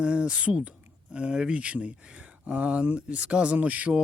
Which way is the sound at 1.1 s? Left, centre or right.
Right.